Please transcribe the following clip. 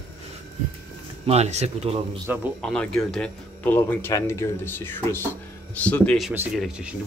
Maalesef bu dolabımızda bu ana gövde, dolabın kendi gövdesi şurası değişmesi gerekecek. Şimdi.